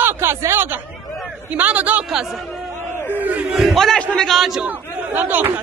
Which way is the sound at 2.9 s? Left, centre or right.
Left.